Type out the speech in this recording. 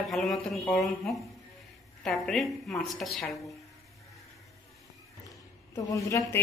ভালো মতন গরম হোক, তারপরে মাছটা ছাড়বো। তো বন্ধুরা,